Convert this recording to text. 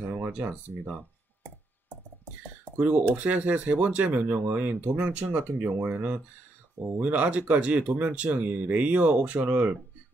사용하지 않습니다. 그리고 offset의 세 번째 명령어인 도면층 같은 경우에는 우리는 아직까지 도면층 이 layer 옵션을